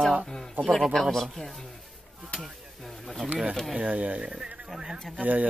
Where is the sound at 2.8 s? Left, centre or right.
Centre.